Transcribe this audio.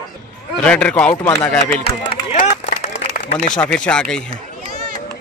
Raider को out माना गया बिल्कुल। मनीषा फिर से आ गई है।